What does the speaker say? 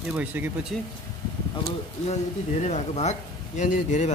यो भइसकेपछि अब यो यति धेरै भएको भाग यहाँनिर धेरै।